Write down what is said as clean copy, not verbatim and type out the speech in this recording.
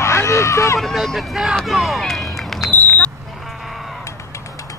I need someone to make a tackle!